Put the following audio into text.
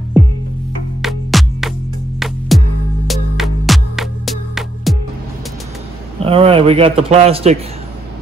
All right, we got the plastic.